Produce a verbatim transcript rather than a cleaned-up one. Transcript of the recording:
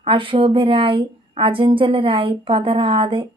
അക്ഷോഭ്യരായി അചഞ്ചലരായി പതറാതെ.